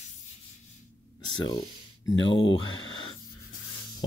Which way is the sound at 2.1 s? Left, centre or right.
Left.